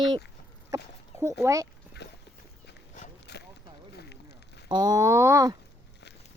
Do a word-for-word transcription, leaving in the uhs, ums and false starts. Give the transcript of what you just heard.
กับคุไว้ อ๋อ